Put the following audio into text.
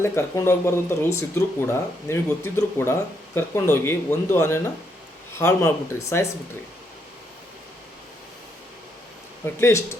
ಕರ್ಕೊಂಡು ಹೋಗ್ಬಾರ್ದು ಅಂತ ರೂಲ್ಸ್ ಇದ್ದರೂ ಕೂಡ, ನಿಮಗೆ ಗೊತ್ತಿದ್ದರೂ ಕೂಡ ಕರ್ಕೊಂಡೋಗಿ ಒಂದು ಆನೆನ ಹಾಳು ಮಾಡಿಬಿಟ್ರಿ, ಸಾಯಿಸ್ಬಿಟ್ರಿ. At least.